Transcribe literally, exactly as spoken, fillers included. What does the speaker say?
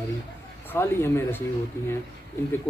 खाली हमें रिसीव होती हैं, इन पे।